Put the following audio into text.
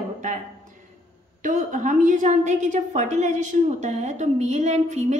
होता है। तो हम ये जानते हैं कि जब फर्टिलाइजेशन होता है तो male and female.